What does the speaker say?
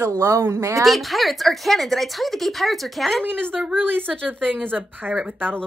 Alone, man. The gay pirates are canon. Did I tell you the gay pirates are canon? I mean, is there really such a thing as a pirate without a little